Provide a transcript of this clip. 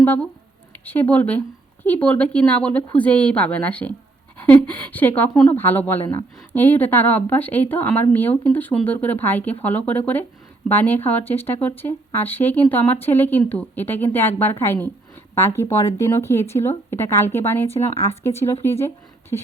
বাবু? সে বলবে, কি বলবে কি না বলবে খুঁজেই পাবে না সে। সে কখনো ভালো বলে না, এইটা তার অভ্যাস। এই তো আমার মেয়েও কিন্তু সুন্দর করে ভাইকে ফলো করে করে বানিয়ে খাওয়ার চেষ্টা করছে। আর সে কিন্তু আমার ছেলে কিন্তু এটা কিন্তু একবার খায়নি, বাকি পরের দিনও খেয়েছিল। এটা কালকে বানিয়েছিলাম, আজকে ছিল ফ্রিজে। সে।